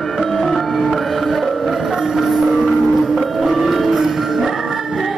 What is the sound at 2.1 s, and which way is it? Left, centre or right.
Music, centre.